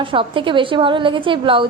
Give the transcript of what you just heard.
সব থেকে বেশি ভালো লেগেছে এই ব্লাউজ।